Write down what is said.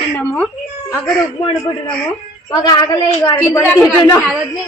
తిన్నాము. అక్కడ ఉప్మా అనుకుంటున్నాము. మాకు ఆకలి, ఇగో అరటిపండు తింటున్నాం.